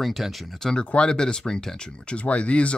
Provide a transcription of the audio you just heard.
Spring tension. It's under quite a bit of spring tension, which is why these